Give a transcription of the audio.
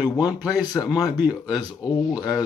One place that might be as old as